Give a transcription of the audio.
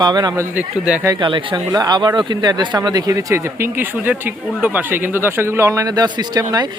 পাবেন। আমরা যদি একটু দেখাই কালেকশনগুলো, আবারও কিন্তু অ্যাড্রেসটা আমরা দেখিয়ে দিচ্ছি, এই যে পিঙ্কি শুজের ঠিক উল্টো পাশে। কিন্তু দর্শক, এগুলো অনলাইনে দেওয়ার সিস্টেম নাই।